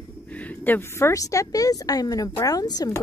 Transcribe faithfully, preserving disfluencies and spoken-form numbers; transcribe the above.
The first step is I'm gonna brown some